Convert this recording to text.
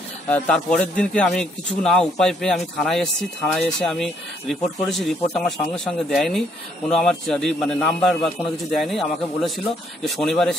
তারপরের দিনকে আমি কিছু না উপায় পেয়ে আমি থানায় এসেছি। থানায় এসে আমি রিপোর্ট করেছি। রিপোর্টটা আমার সঙ্গে সঙ্গে দেয়নি, কোনো আমার মানে নাম্বার বা কোনো কিছু দেয়নি। আমাকে বলেছিল যে শনিবার।